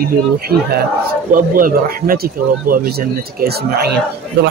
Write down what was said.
لروحها وأبواب رحمتك وأبواب جنتك أجمعين.